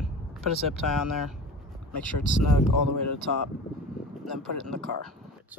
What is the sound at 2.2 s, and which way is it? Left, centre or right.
Speech, left.